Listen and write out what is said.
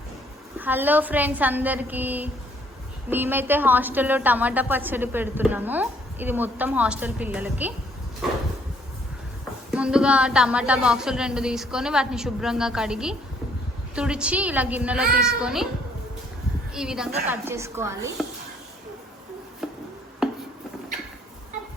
Hello friends అందరికీ, మేమైతే హాస్టల్లో టమాటా పచ్చడి పెడుతున్నాము. ఇది మొత్తం హాస్టల్ పిల్లలకి. ముందుగా టమాటా బాక్సులు రెండు తీసుకొని వాటిని శుభ్రంగా కడిగి తుడిచి ఇలా గిన్నెలో తీసుకొని ఈ విధంగా కట్ చేసుకోవాలి.